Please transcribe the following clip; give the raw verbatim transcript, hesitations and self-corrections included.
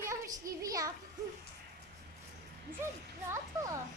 Yapmış gibi yap. Mücahit rahat ol.